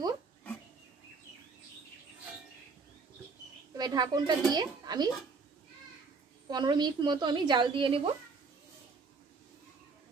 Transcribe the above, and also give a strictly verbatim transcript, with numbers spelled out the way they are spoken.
এবার ঢাকনটা দিয়ে আমি পনেরো মিনিট মতো আমি জাল দিয়ে নেব।